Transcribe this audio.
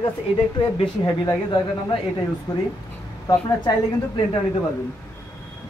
কাছে এটা একটু বেশি হেভি লাগে, যার কারণে আমরা এটা ইউজ করি। তো আপনারা চাইলে কিন্তু প্লেনটা নিতে পারবেন।